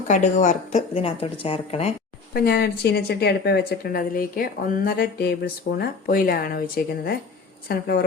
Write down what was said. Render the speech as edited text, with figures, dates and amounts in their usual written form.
കടുക് വറുത്ത് ഇതിനകത്തോട്ട് ചേർക്കണേ. അപ്പം ഞാനൊരു ചീനച്ചട്ടി അടുപ്പേ വെച്ചിട്ടുണ്ട്. അതിലേക്ക് 1.5 ടേബിൾ സ്പൂണ് ഓയിലാണ് ഒഴിച്ചേക്കുന്നത്. സൺഫ്ലവർ.